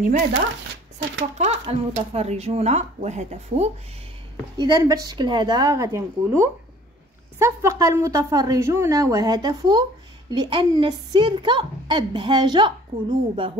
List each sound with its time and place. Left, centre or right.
1.4 s a woman's voice: right
4.6 s a woman's voice: centre